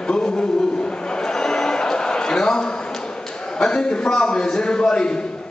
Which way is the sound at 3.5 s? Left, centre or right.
Centre.